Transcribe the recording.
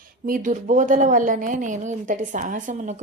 మీ దుర్బోధల వల్లనే నేను ఇంతటి సాహసమునకు